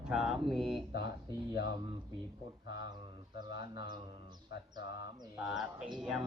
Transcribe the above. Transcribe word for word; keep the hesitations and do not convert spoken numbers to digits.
ฉามิ ตติยัมปิพุทธังสรณังคัจฉามิ ตติยัม